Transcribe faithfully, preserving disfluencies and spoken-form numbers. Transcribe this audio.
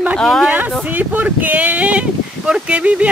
Imaginé así, ¿por qué? ¿Por qué vive?